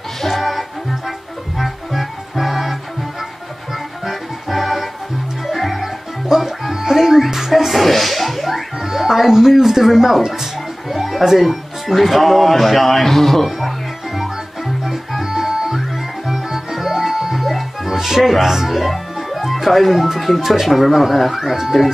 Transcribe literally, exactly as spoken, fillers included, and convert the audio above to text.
What? I didn't even press it. I moved the remote. As in, moved it Oh, normally. shine. Shit. Can't even fucking touch my remote now. Right, doing.